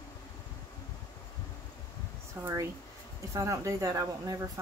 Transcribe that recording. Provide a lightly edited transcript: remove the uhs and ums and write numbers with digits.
Sorry, if I don't do that, I won't never find.